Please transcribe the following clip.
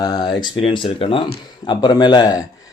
Experience இருக்கணும். அப்புறமேல.